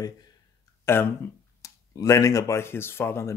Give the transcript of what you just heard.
Learning about his father and the